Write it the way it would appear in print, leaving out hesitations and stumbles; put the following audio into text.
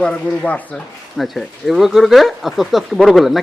গরু বাড়ছে। আচ্ছা, এভাবে করে করে আস্তে আস্তে আজকে বড় করলেন।